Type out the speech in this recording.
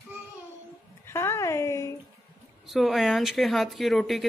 हाय। सो अयांश के हाथ की रोटी के।